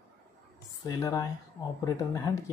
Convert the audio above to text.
Seller आए, operator ने Hunt किया।